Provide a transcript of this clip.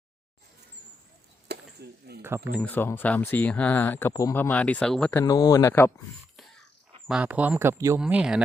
ครับ1 2 3 4 5กับผมพระมาดิศักดิ์วัฒโนนะครับ มาพร้อมกับโยมแม่นะ